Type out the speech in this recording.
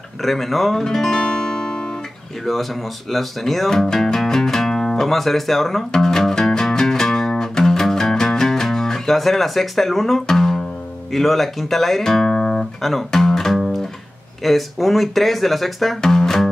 Re menor. Y luego hacemos la sostenido. Vamos a hacer este adorno, que va a ser en la sexta el 1 y luego la quinta al aire. Ah, no. Es 1 y 3 de la sexta.